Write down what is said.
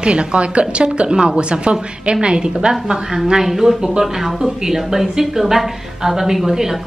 Thể là coi cận chất cận màu của sản phẩm. Em này thì các bác mặc hàng ngày luôn, một con áo cực kỳ là basic cơ bản, và mình có thể là.